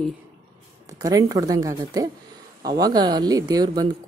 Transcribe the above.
Current ಹೊಡೆದಂಗೆ ಆಗುತ್ತೆ. ಆವಾಗ ಅಲ್ಲಿ ದೇವ್ರು ಬಂದು.